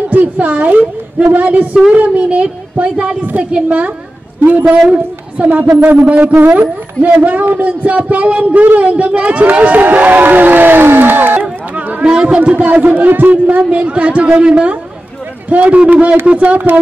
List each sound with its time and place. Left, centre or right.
0.1 s a woman's voice: right
5.5 s a woman's voice: right
12.0 s speech: centre; by 13.6 s right
13.6 s a woman's voice: right